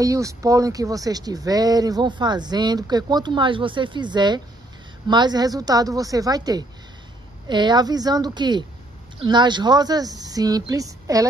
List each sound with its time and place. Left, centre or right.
0.0 s speech: centre